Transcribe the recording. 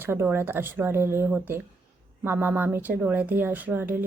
डोळ्यात अश्रू आलेले होते. मामा मामीच्या डोळ्यातही अश्रू आलेले.